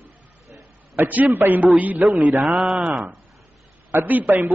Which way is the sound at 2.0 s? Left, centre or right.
Centre.